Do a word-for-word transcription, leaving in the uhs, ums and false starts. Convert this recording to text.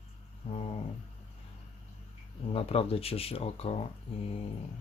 Naprawdę cieszy oko i.